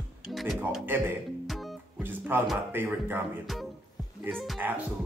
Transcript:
Thing called Ebbeh, which is probably my favorite Gambian food. It's absolutely